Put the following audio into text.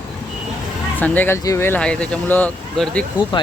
संध्याकाळची वेळ आहे, त्याच्यामुळं गर्दी खूप आहे.